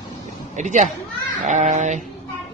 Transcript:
Adijah. Bye.